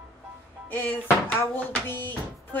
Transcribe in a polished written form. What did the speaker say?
Is I will be putting